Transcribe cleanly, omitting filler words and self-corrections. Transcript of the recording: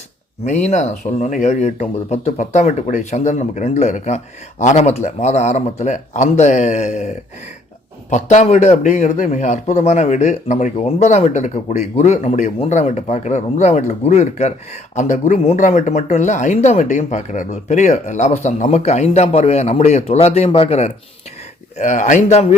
மெயினாக சொல்லணும்னு 7, 8, 9, 10, 10ஆம் வீட்டுக்குடைய சந்திரன் நமக்கு 2ல் இருக்கான். ஆரம்பத்தில், மாதம் ஆரம்பத்தில் அந்த 10ஆம் வீடு அப்படிங்கிறது மிக அற்புதமான வீடு. நம்மளுக்கு 9ஆம் வீட்டில் இருக்கக்கூடிய குரு நம்முடைய 3ஆம் வீட்டை பார்க்குறார். 9ஆம் வீட்டில் குரு இருக்கார். அந்த குரு 3ஆம் வீட்டை மட்டும் இல்லை, 5ஆம் வீட்டையும் பார்க்குறார். ஒரு பெரிய லாபஸ்தானம். நமக்கு 5ஆம் பார்வையாக நம்முடைய துலாத்தையும் பார்க்குறார். 5ஆம் வீடு.